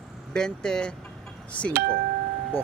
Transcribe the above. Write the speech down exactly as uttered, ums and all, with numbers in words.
twenty-five.